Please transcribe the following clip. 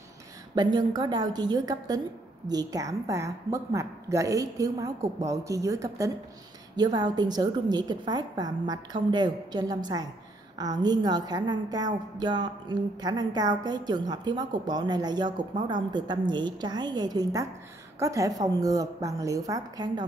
Bệnh nhân có đau chi dưới cấp tính, dị cảm và mất mạch, gợi ý thiếu máu cục bộ chi dưới cấp tính. Dựa vào tiền sử rung nhĩ kịch phát và mạch không đều trên lâm sàng, nghi ngờ khả năng cao cái trường hợp thiếu máu cục bộ này là do cục máu đông từ tâm nhĩ trái gây thuyên tắc, có thể phòng ngừa bằng liệu pháp kháng đông.